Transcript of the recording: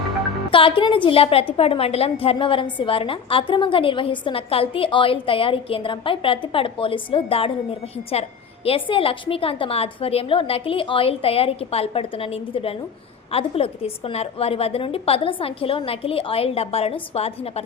కాకినాడ జిల్లా ప్రత్తిపాడు మండలం ధర్మవరం శివారున అక్రమంగా నిర్వహిస్తున్న కల్తీ ఆయిల్ తయారీ కేంద్రంపై ప్రత్తిపాడు పోలీసులు దాడులు నిర్వహించారు. ఎస్ఏ లక్ష్మీకాంతం ఆధ్వర్యంలో నకిలీ ఆయిల్ తయారీకి పాల్పడుతున్న నిందితులను అదుపులోకి తీసుకున్నారు. వారి వద్ద నుండి పదుల సంఖ్యలో నకిలీ ఆయిల్ డబ్బాలను స్వాధీనపరుచుకున్నారు.